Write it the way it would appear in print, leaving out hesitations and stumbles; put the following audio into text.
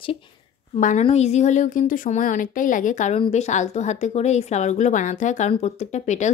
বানানো ইজি হলেও কিন্তু সময় অনেকটাই লাগে, কারণ বেশ আলতো হাতে করে এই ফ্লাওয়ারগুলো বানাতে হয়, কারণ প্রত্যেকটা পেটাল।